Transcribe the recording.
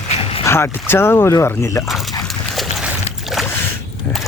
അടിച്ചത് പോലും അറിഞ്ഞില്ല.